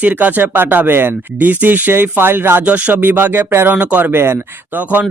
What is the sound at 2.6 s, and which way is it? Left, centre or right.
Speech, right.